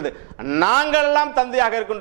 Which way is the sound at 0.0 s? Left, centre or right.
Centre.